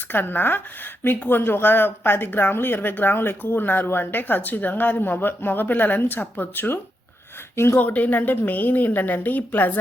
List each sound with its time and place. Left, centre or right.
0.1 s speech: left
7.5 s speech: left
7.8 s speech: left